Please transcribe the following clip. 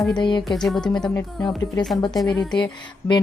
દઈએ કે જે બધું મેં તમને પ્રિપરેશન બતાવી રીતે બે.